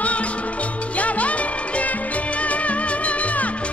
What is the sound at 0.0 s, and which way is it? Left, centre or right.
Music, left.